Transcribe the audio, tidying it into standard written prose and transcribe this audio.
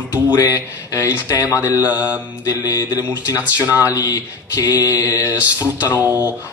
Il tema delle multinazionali che sfruttano.